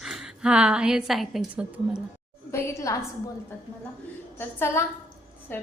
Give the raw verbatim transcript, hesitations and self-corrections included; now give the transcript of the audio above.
हा, हेच ऐकायचं होतं मला. बघितलं, असं बोलतात मला. तर चला.